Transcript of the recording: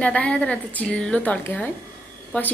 जाँदाखेरि तर त्यो चिल्लो तड्के है। पछि।